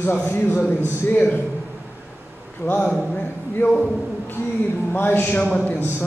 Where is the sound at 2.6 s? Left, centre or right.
Left.